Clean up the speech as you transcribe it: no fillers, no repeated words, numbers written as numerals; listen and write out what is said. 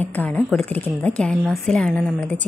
നെക്കാണ് കൊടുത്തിരിക്കുന്നത്. ക്യാൻവാസിലാണ് നമ്മളിത്.